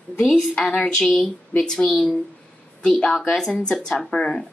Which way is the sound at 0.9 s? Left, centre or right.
Centre.